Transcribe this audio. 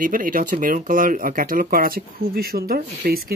নেবেন। এটা হচ্ছে maroon colour, catalogue করা আছে, খুবই সুন্দর। একটা স্ক্রিন।